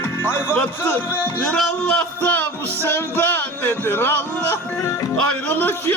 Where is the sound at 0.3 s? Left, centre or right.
Left.